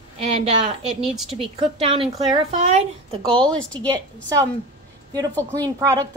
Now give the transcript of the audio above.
And it needs to be cooked down and clarified. The goal is to get some beautiful clean product.